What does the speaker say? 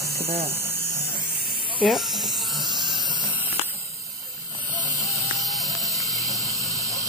Look at that. Yep.